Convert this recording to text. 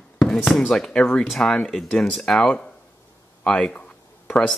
And it seems like every time it dims out, I press